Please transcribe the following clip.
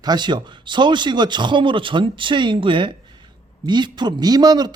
다시요. 서울시 인구가 처음으로 전체 인구의 20% 미만으로.